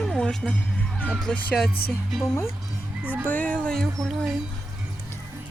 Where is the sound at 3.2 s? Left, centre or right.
Left.